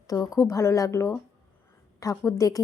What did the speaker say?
তো খুব ভালো লাগলো ঠাকুর দেখে।